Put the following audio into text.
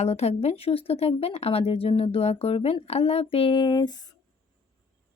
ভালো থাকবেন, সুস্থ থাকবেন, আমাদের জন্য দোয়া করবেন। আল্লাহ হাফেজ।